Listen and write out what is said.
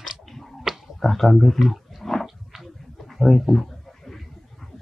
ቃቷን ቤት ነው፣ ቤት ነው።